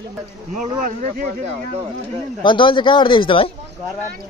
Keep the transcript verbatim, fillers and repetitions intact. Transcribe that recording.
अनि तैँले चाहिँ कहाँबाट देखिस् त भाइ?